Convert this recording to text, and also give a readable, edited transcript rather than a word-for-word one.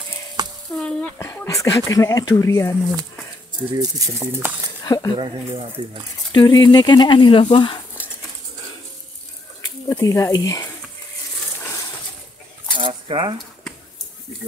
Aska kena durian. Duri itu bentinus. Orang sing liwati. Durine kenekan lho apa? Kok dilaki. Aska.